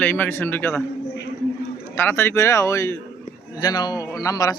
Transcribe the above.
Immigration ঢুকে দা তাড়াতাড়ি করে, ওই যেন নাম্বার আছে।